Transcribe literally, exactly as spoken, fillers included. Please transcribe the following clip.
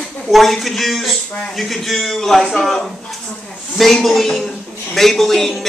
Or you could use, you could do like um, Maybelline, Maybelline.